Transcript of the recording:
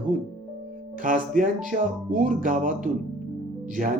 म्हणून खासद्यांच्या ऊर गावातून ज्या.